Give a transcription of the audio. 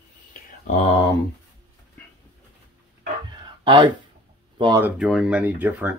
I've thought of doing many different